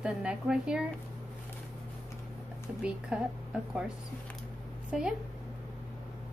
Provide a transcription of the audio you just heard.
The neck right here, the V cut, of course. So yeah.